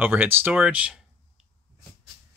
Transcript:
Overhead storage.